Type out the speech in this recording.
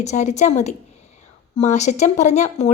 വിചാരിച്ചാൽ മതി. മാഷച്ചൻ പറഞ്ഞ മോൾ.